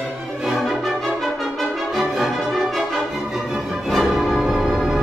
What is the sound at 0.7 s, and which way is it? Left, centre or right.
Music, centre.